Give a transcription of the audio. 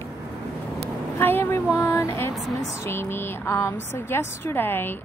Hi everyone, it's Miss Jamie. So yesterday